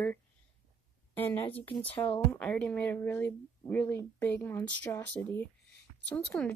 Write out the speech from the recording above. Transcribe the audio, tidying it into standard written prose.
And as you can tell, I already made a really, really big monstrosity. So I'm just going to